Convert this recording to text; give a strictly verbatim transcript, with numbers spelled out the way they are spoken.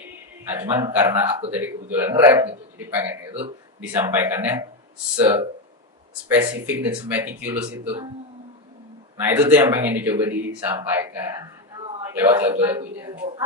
Nah, cuman karena aku tadi kebetulan nge-rap gitu, jadi pengen itu disampaikannya se spesifik dan se-meticulous itu. Nah, itu tuh yang pengen dicoba disampaikan Oh, lewat lagu-lagunya.